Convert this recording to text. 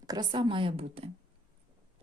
Краса має бути.